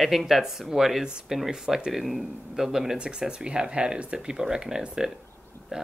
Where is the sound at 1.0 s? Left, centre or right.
Centre.